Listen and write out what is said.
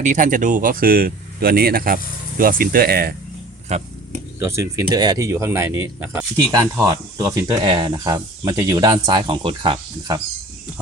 ที่ท่านจะดูก็คือตัวนี้นะครับ ตัวฟิลเตอร์แอร์ครับ ตัวฟิลเตอร์แอร์ที่อยู่ข้างในนี้นะครับ วิธีการถอดตัวฟิลเตอร์แอร์นะครับ มันจะอยู่ด้านซ้ายของคนขับนะครับ